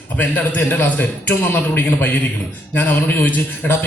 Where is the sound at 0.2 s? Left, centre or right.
Left.